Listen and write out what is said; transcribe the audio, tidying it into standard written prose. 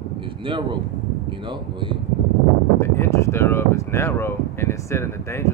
It's narrow, you know. Go ahead. The entrance thereof is narrow, and is set in the dangerous.